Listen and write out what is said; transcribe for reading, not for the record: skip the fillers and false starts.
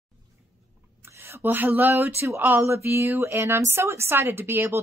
Well, hello to all of you, and I'm so excited to be able